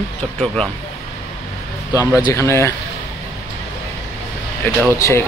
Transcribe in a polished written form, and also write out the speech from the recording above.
চট্টগ্রাম। তো আমরা যেখানে, এটা হচ্ছে।